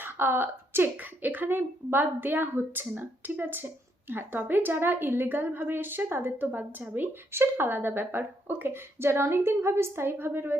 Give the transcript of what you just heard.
Check, এখানে বাদ দেয়া হচ্ছে না, ঠিক আছে? হ্যাঁ, তবে যারা ইলিগালভাবে এসছে তাদের তো বাদ যাবেই, সেটা আলাদা ব্যাপার। ওকে, যারা অনেক দিনভাবে স্থায়ীভাবে রয়েছে।